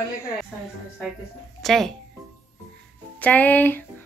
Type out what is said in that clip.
Chai. Chai.